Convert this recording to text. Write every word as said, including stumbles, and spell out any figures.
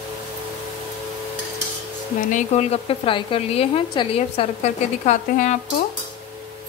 मैंने ये गोलगप्पे फ्राई कर लिए हैं। चलिए अब सर्व करके दिखाते हैं आपको।